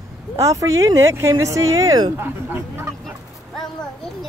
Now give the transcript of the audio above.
All for you, Nick. Came to see you.